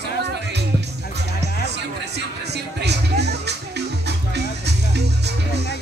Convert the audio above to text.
Somos para él. Siempre, siempre, siempre.